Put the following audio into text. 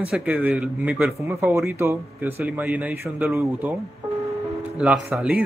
Fíjense que de mi perfume favorito, que es el Imagination de Louis Vuitton, la salida.